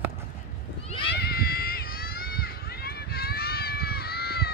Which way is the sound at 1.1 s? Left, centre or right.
Left.